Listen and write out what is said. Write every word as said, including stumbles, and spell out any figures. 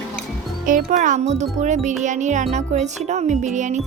এরপর আম্মু দুপুরে বিরিয়ানি রান্না করেছিল, আমি বিরিয়ানি।